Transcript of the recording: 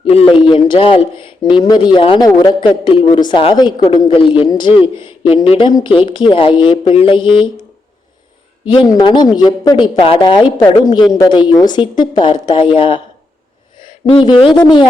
இல்லை என்றால் நிம்மதியான உறக்கத்தில் ஒரு சாவை கொடுங்கள் என்று என்னிடம் கேட்கிறாயே பிள்ளையே. என் மனம் எப்படி பாடாய்ப்படும் என்பதை யோசித்து பார்த்தாயா? நீ வேதனை.